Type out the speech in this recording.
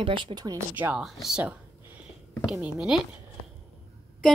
Brush between his jaw, so give me a minute.